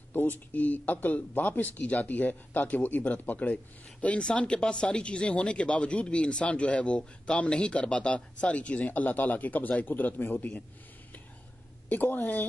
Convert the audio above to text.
तो उसकी अक्ल वापस की जाती है ताकि वो इबरत पकड़े। तो इंसान के पास सारी चीज़ें होने के बावजूद भी इंसान जो है वो काम नहीं कर पाता। सारी चीज़ें अल्लाह ताला के कब्ज़ा कुदरत में होती हैं। एक और हैं।